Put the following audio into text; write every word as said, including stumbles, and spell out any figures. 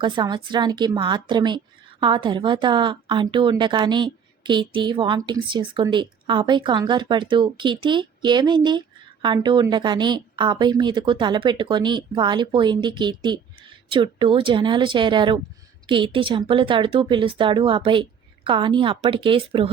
సంవత్సరానికి మాత్రమే. ఆ తర్వాత అంటూ ఉండగానే కీర్తి వామిటింగ్స్ చేసుకుంది. అభయ్ కంగారు పడుతూ కీర్తి ఏమైంది అంటూ ఉండగానే అభయ్ మీదకు తల పెట్టుకొని వాలిపోయింది కీర్తి. చుట్టూ జనాలు చేరారు. కీర్తి చంపలు తడుతూ పిలుస్తాడు అభయ్. కానీ అప్పటికే స్పృహ.